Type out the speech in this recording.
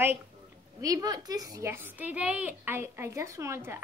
Like, we bought this yesterday. I just want to